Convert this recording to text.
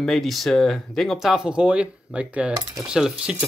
Medische ding op tafel gooien. Maar ik heb zelf ziekte.